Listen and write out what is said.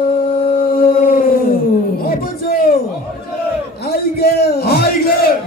Abajo. Aige. Aige.